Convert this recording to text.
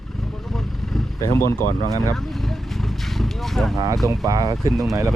ไปข้างบนก่อนว่างั้นครับ เดี๋ยวหาตรงปลาขึ้นตรงไหนเรา